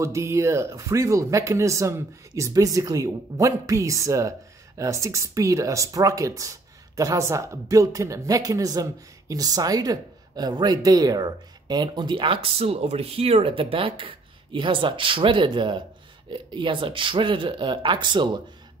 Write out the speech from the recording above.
The freewheel mechanism is basically one piece six-speed sprocket that has a built-in mechanism inside right there. And on the axle over here at the back, it has a threaded axle.